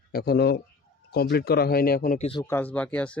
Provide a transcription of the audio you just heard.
এখনও কমপ্লিট করা হয়নি, এখনও কিছু কাজ বাকি আছে।